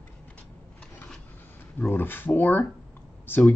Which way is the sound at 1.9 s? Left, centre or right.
Left.